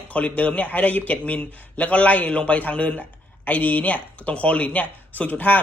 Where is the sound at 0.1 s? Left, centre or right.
Left.